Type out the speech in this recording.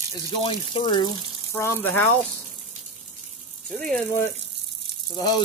is going through from the house to the inlet to the hose.